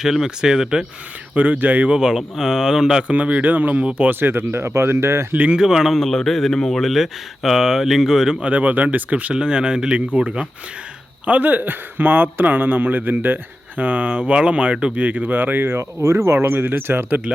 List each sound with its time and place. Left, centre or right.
0.0 s speech: centre
1.4 s a man's voice: right
2.0 s speech: centre
3.1 s a man's voice: right
4.1 s speech: right
5.3 s speech: right
5.5 s speech: centre
6.0 s speech: centre
8.4 s speech: right
9.3 s speech: centre
11.3 s a man's voice: right
16.0 s speech: right